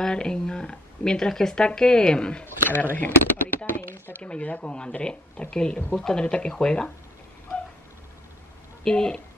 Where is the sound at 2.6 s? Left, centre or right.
Left.